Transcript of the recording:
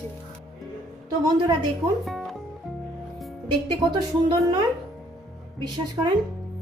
তো বন্ধুরা দেখুন, দেখতে কত সুন্দর নয়, বিশ্বাস করেন।